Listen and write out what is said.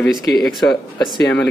Whisky 180 ml।